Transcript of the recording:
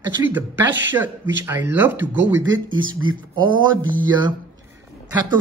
Actually, the best shirt which I love to go with it is with all the tassel.